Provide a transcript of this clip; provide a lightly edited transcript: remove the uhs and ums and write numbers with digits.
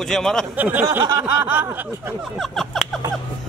છે અમારા.